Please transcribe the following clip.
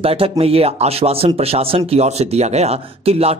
बैठक में ये आश्वासन प्रशासन की ओर से दिया गया कि।